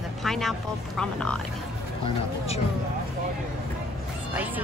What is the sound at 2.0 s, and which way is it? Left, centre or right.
Speech, centre.